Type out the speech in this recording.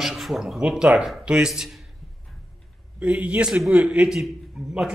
Формах. Вот так. То есть, если бы эти